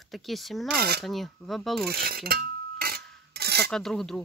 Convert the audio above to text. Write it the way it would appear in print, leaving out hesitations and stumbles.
Такие семена, вот они в оболочке. Вот так друг другу.